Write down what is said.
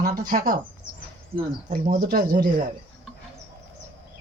ছানাটা ঠেকাও। না না। তাহলে মধুটা ঝরে যাবে।